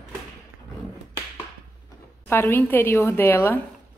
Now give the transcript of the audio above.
Para o interior dela.